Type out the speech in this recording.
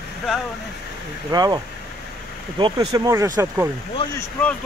Zdravo nešto. Zdravo. Dokle se može sad kolima? Možeš kroz.